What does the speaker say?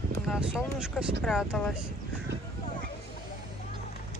Да, солнышко спряталось.